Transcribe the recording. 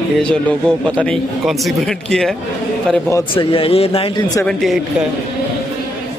ये जो लोगो पता नहीं कौन सी ब्रांड की है, पर ये बहुत सही है। ये 1978 का है।